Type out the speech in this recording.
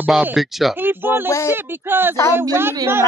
About Big Chuck. He full of shit because when Wack